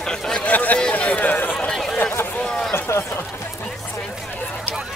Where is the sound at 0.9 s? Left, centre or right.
Left.